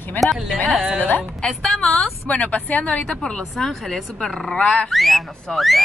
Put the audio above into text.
Jimena, Jimena, saluda. Estamos, bueno, paseando ahorita por Los Ángeles, súper ragias nosotras.